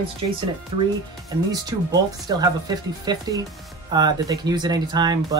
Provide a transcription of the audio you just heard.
Jason at 3, and these two both still have a 50-50 that they can use at any time, but